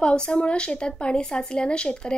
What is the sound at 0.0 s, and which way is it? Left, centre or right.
Speech, centre.